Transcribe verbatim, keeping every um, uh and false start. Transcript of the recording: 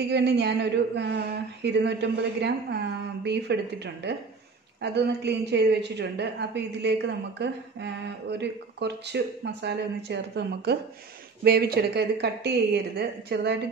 ഇതിന് വേണ്ടി ഞാനൊരു ഇരുന്നൂറ്റമ്പത് ഗ്രാം ബീഫ് എടുത്തിട്ടുണ്ട്. അതൊന്ന് ക്ലീൻ ചെയ്ത് വെച്ചിട്ടുണ്ട്. അപ്പോൾ ഇതിലേക്ക് നമുക്ക് ഒരു കുറച്ച് മസാല ഒന്ന് ചേർത്ത് നമുക്ക് വേവിച്ചെടുക്കാം. ഇത് കട്ട് ചെയ്യരുത്, ചെറുതായിട്ട്.